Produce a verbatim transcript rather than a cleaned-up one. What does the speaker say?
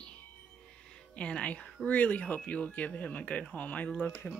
And I really hope you will give him a good home. I love him.